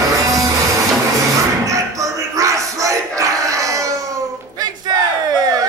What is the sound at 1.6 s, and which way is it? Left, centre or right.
Crowd, right.